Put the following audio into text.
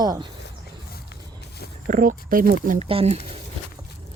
รกไปหมดเหมือนกัน